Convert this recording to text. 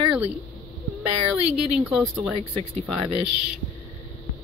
Barely, barely getting close to like 65-ish.